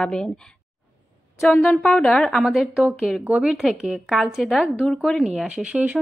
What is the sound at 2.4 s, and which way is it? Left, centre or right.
A woman's voice, centre.